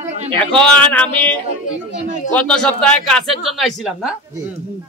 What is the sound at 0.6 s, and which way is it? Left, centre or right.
Speech, centre.